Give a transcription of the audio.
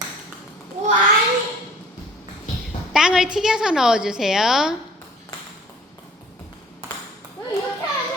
오, 아니. 땅을 튀겨서 넣어주세요. 왜 이렇게 하면?